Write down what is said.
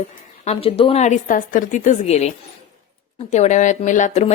आमचे 2-2.5 तास तर तिथंच गेले. तेवढ्या वेळात मी लातूर.